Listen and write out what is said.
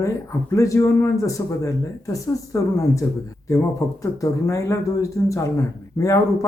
आपलं जीवनमान जसं बदललंय तसंच तरुणांचं बदल. तेव्हा फक्त तरुणाईला दोष देऊन चालणार नाही. मी यावर उपाय.